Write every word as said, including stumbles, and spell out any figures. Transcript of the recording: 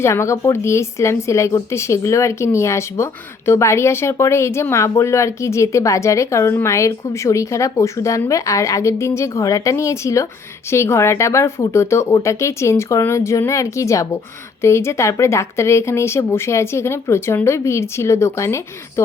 জামা কাপড় দিয়ে এসেছিলাম সেলাই করতে, সেগুলো আর কি নিয়ে আসবো। তো বাড়ি আসার পরে এই যে মা বললো আর কি যেতে বাজারে, কারণ মায়ের খুব শরীর খারাপ, ওষুধ আনবে। আর আগের দিন যে ঘোড়াটা নিয়েছিল সেই ঘোড়াটা আবার ফুটো, তো ওটাকেই চেঞ্জ করানোর জন্য আর কি যাব। তো এই যে তারপরে ডাক্তারের এখানে এসে বসে আছি, এখানে প্রচণ্ডই ভিড় ছিল দোকানে। তো।